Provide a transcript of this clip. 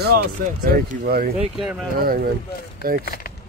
You're all set, sir. Thank you, buddy. Take care, man. All right, man. Thanks.